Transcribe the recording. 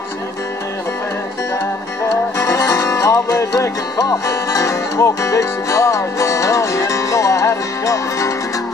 Sitting in a fancy dining car, probably drinking coffee, smoking big cigars. Well, you know I had it coming.